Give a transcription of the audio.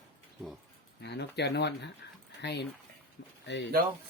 อ๋อ นกจะนวดให้ไอ้ เดี๋ยว